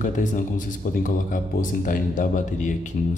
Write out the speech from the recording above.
Fica testando como vocês podem colocar a porcentagem da bateria aqui no